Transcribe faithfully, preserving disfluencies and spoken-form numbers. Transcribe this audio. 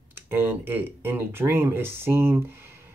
And it in the dream, it seemed